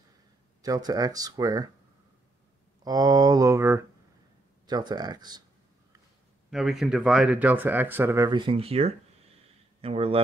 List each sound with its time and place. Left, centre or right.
0.6 s speech: centre
2.8 s speech: centre
6.5 s speech: centre; by 10.2 s right